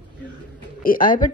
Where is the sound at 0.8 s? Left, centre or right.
Left.